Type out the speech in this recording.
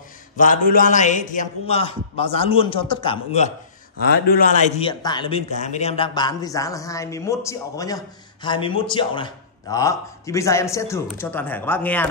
Và đôi loa này thì em cũng báo giá luôn cho tất cả mọi người. Đấy, đôi loa này thì hiện tại là bên cửa hàng bên em đang bán với giá là 21 triệu các bác nhá. 21 triệu này. Đó, thì bây giờ em sẽ thử cho toàn thể các bác nghe.